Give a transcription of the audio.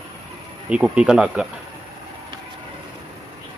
ഈ കുപ്പിക്കണ്ടാക്കുക.